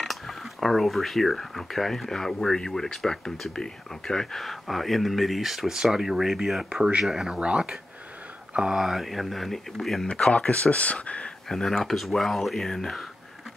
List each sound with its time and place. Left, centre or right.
0.0 s speech: centre
6.7 s speech: centre
8.8 s speech: centre
10.3 s speech: left
11.4 s speech: centre